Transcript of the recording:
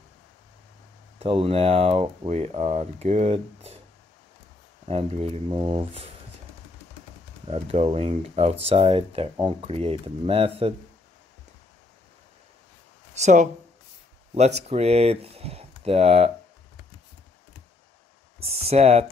Till now we are good, and we remove, we are going outside the onCreate method. So let's create the set.